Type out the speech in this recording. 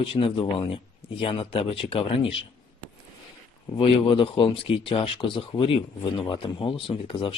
Невдоволення. Я на тебе чекав раніше. Воєвода Холмський тяжко захворів, винуватим голосом відказав.